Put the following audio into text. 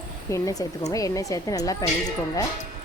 எண்ணெய் சேர்த்துக்கோங்க. எண்ணெய் சேர்த்து நல்லா பிணைஞ்சிக்கோங்க.